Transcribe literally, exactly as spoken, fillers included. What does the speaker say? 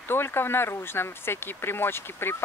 Только в наружном. Всякие примочки, припарки.